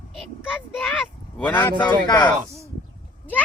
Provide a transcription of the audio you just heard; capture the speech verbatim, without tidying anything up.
एकच ध्यास. वनांचा विकास. जय.